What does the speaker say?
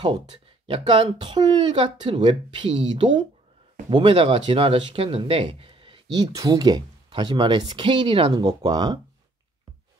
coat, 약간 털 같은 외피도 몸에다가 진화를 시켰는데 이 두 개, 다시 말해 스케일이라는 것과.